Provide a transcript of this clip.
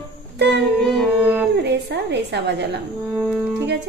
রে সা রে সা বাজালাম, ঠিক আছে।